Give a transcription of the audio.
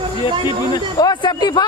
ओ safety.